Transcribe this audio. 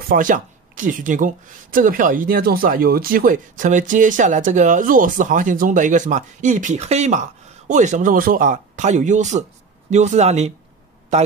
方向继续进攻。这个票一定要重视啊，有机会成为接下来这个弱势行情中的一个什么一匹黑马。为什么这么说啊？它有优势，优势在哪里？大家。